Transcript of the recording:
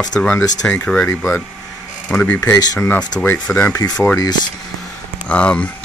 To run this tank already, but I'm going to be patient enough to wait for the MP40s.